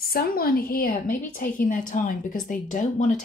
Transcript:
Someone here may be taking their time because they don't want to